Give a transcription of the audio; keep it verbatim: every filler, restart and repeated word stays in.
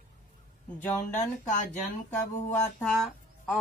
John Donne का जन्म कब हुआ था?